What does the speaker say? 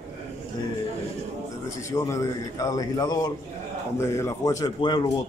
De decisiones de cada legislador, donde la fuerza del pueblo votó.